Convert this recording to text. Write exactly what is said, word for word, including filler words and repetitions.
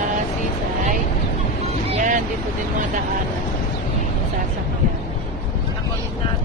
Seaside. Yan, dito din mga daanan. Sasakyan. Ako.